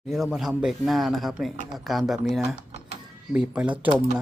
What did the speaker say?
นี่เรามาทำเบรกหน้านะครับนี่อาการแบบนี้นะ บีบไปแล้วจมนะ